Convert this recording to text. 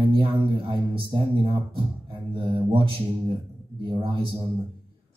I'm young, I'm standing up and watching the horizon.